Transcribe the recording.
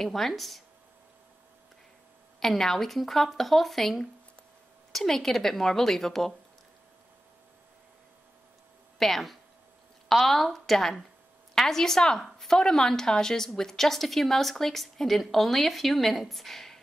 Once. And now we can crop the whole thing to make it a bit more believable. Bam. All done. As you saw, photomontages with just a few mouse clicks and in only a few minutes.